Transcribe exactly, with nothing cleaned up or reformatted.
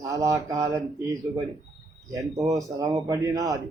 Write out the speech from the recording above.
చాలా కాలం తీసుకొని ఎంతో శ్రమపడినా అది.